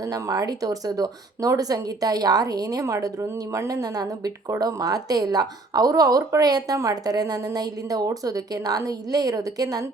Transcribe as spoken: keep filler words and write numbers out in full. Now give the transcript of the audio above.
ಮಾಡಿ ತೋರಿಸೋದು. ನೋಡು ಸಂಗೀತ, ಯಾರು ಏನೇ ಮಾಡಿದ್ರು ನಿಮ್ಮಣ್ಣನ ನಾನು ಬಿಟ್ಕೊಡೋ ಮಾತೇ ಇಲ್ಲ. ಅವರು ಅವ್ರ ಪ್ರಯತ್ನ ಮಾಡ್ತಾರೆ ನನ್ನನ್ನು ಇಲ್ಲಿಂದ ಓಡಿಸೋದಕ್ಕೆ, ನಾನು ಇಲ್ಲೇ ಇರೋದಕ್ಕೆ ನನ್ನ.